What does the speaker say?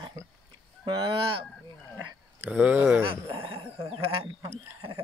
เออ